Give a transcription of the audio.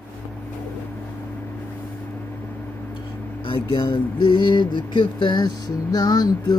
I got a little confession on.